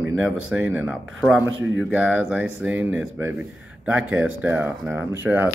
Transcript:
You never seen, and I promise you, you guys ain't seen this, baby. Diecast style. Now, I'm gonna show you how.